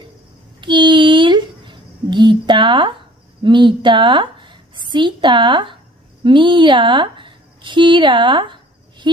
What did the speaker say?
कील, गीता, मीता, सीता, मीरा, खीरा।